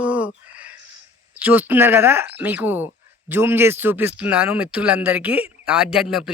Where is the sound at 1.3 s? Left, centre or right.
Centre.